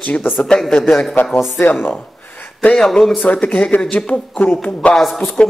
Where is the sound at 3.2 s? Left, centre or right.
Left.